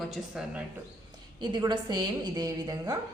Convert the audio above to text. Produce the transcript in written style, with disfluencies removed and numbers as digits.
వచ్చేస్తుంది అన్నట్టు. ఇది కూడా సేమ్ ఇదే విధంగా.